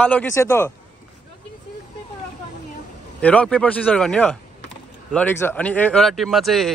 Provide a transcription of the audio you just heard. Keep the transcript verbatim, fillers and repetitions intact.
कालो कि सेतो? ए, rock paper Caesar गर्ने हो। ल ठिक छ। अनि एउटा टिममा चाहिँ।